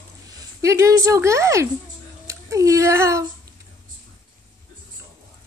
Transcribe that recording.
You're doing so good. Yeah.